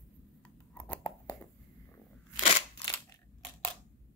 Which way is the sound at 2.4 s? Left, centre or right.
Centre.